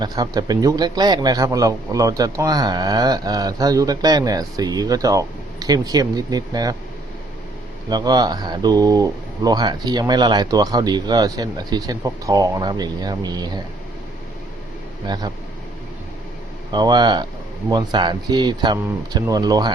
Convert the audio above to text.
นะครับ แต่เป็นยุคแรก ๆนะครับ เราจะต้องหา ถ้ายุคแรกๆเนี่ย สีก็จะออกเข้มๆนิดๆนะครับ แล้วก็หาดูโลหะที่ยังไม่ละลายตัวเข้าดีก็เช่นอาทิเช่นพวกทองนะครับ อย่างนี้ครับมีฮะ นะครับ เพราะว่ามวลสารที่ทำชนวนโลหะ